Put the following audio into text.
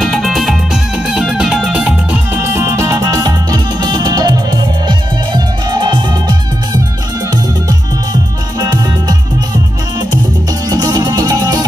(no speech)